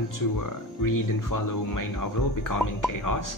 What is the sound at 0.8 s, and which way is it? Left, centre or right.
Speech, left.